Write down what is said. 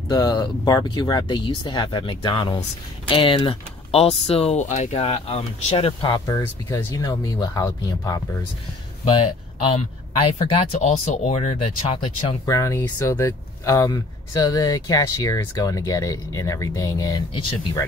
The barbecue wrap they used to have at McDonald's. And also I got cheddar poppers, because you know me with jalapeno poppers. But I forgot to also order the chocolate chunk brownie, so the cashier is going to get it and everything, and it should be ready.